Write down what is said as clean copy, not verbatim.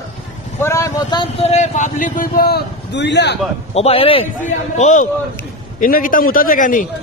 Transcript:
প্রায় মতান্তরে পাবলিক অইব 2 লাখ। ও ভাই রে, ও, ইনো কিতা মুতার জাগা নি?